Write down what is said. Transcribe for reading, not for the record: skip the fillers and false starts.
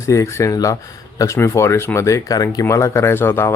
एक्सचेंजला लक्ष्मी फॉरेस्टमध्ये, कारण की मला करायचा होता.